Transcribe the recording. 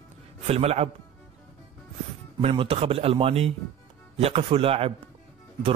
في الملعب من المنتخب الألماني يقف لاعب ذو.